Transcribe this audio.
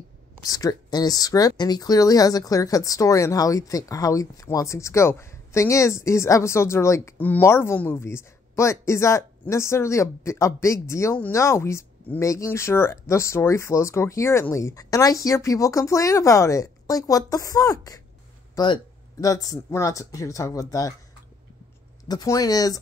script, and he clearly has a clear-cut story on how he wants things to go. Thing is, his episodes are like Marvel movies, but is that necessarily a big deal? No, he's making sure the story flows coherently. And I hear people complain about it. Like, what the fuck? But we're not here to talk about that. The point is,